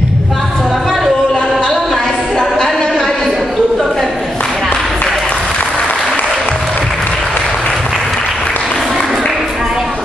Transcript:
Passo la parola alla maestra Anna Maria. Tutto per te. Grazie.